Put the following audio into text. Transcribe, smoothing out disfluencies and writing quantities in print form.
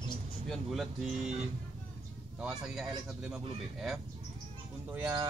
Spion bulat di Kawasaki KLX 150 BF. Untuk yang